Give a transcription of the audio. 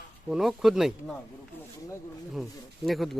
কোনো খুদ নেই। না, গরু কোনো খুদ নাই, গরু নিখুঁত।